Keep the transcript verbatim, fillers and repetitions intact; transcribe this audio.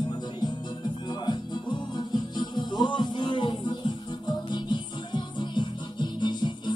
Смотри, открывай. Кто здесь?